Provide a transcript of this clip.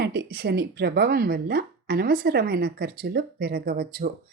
శని ప్రభావం వల్ల అనవసరమైన ఖర్చులు పెరగవచ్చు.